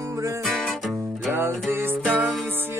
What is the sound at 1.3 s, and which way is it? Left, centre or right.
Music, right.